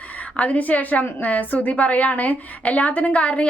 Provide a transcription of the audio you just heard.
അതിനുശേഷം ശ്രുതി പറയാണ്, എല്ലാത്തിനും കാരണം.